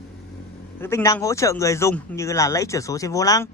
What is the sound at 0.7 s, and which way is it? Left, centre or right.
Speech, centre.